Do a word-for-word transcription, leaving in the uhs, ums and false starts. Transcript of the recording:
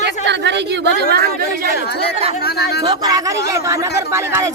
Tractor ગરી ગયું, બધું વાહન ગરી જાય, છોકરા છોકરા ગરી જાય તો આ નગરપાલિકાને.